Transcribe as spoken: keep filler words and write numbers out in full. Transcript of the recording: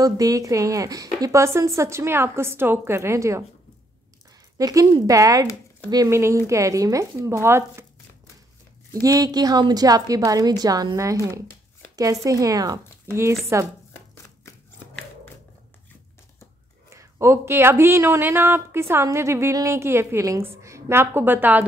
देख रहे हैं। ये पर्सन सच में आपको स्टॉक कर रहे हैं डियर, लेकिन बैड वे में नहीं कह रही मैं, बहुत ये कि हाँ मुझे आपके बारे में जानना है, कैसे हैं आप, ये सब। ओके, अभी इन्होंने ना आपके सामने रिवील नहीं की है फीलिंग्स, मैं आपको बता दूं।